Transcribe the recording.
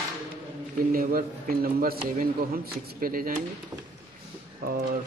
Pin number 7 को हम 6 पे ले जाएंगे और।